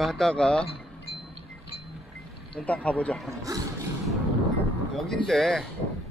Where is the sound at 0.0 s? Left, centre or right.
Centre.